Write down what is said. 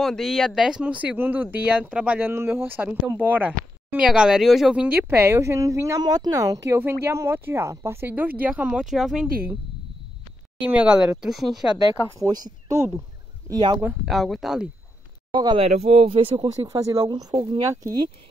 Bom dia, 12º dia trabalhando no meu roçado, então bora. Minha galera, e hoje eu vim de pé, hoje eu não vim na moto não, que eu vendi a moto já. Passei 2 dias com a moto, já vendi. E minha galera, trouxe enxadeca, foice, tudo. E água, a água tá ali. Ó galera, eu vou ver se eu consigo fazer logo um foguinho aqui.